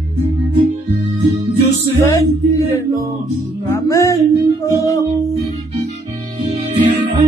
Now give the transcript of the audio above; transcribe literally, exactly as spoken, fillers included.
Yo sentiré los lamentos.